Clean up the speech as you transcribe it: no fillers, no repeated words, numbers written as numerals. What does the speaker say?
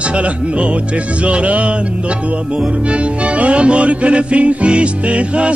Las noches llorando tu amor, amor que le fingiste.